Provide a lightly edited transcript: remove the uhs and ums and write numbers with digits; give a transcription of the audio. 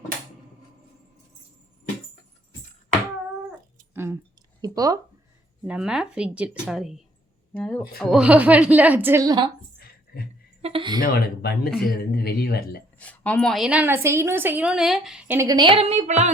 இப்போது நம்ம ஃப்ரிட்ஜில், சாரி, ஓவனில் வச்சிடலாம். இன்னும் உனக்கு பண்ணு செய்யறது வந்து வெளியே வரல. ஆமாம், ஏன்னா நான் செய்யணும் செய்யணும்னு எனக்கு நேரமே இப்போலாம்.